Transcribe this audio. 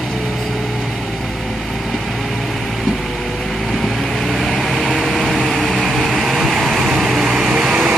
(no speech)